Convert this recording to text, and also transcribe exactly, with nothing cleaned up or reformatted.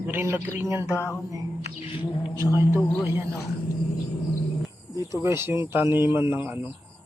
Green na green yung dahon eh. Saka ito, oh, ayan oh. Dito guys yung taniman ng ano,